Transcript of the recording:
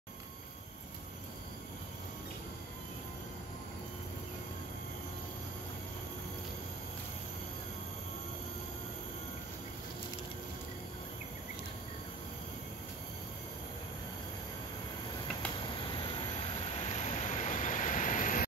(no speech)